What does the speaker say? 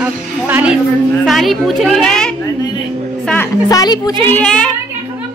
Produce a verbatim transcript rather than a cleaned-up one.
साली साली पूछ रही है, सा, साली पूछ रही है।